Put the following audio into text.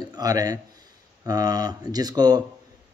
आ रहे हैं, जिसको।